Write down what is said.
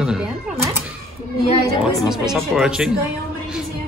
Dentro, né? E aí depois Ó, tem nosso passaporte, hein? Ganha um brindezinho.